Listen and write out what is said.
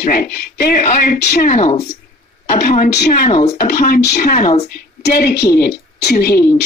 Thread. There are channels upon channels upon channels dedicated to hating.